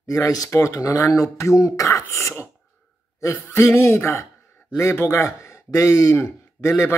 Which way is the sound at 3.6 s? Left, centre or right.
Left.